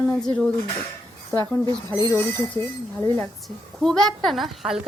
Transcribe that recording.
না যে রোদ উঠবে, তো এখন বেশ ভালোই রোদ উঠেছে, ভালোই লাগছে। খুব একটা না, হালকা।